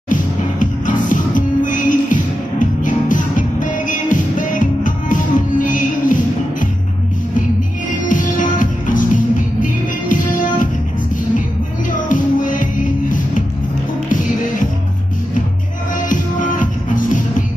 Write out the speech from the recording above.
I'm something weak. You got me begging, begging. I'm on my knees. I don't wanna be needing your love. I just wanna be deep in your love. And it's killing me when you're away. Oh baby, whatever you are, I just wanna be.